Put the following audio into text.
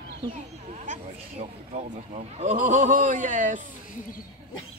Right, she's off the corners, Mum. Oh, yes.